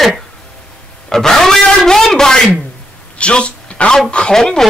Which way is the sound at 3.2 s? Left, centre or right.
Left.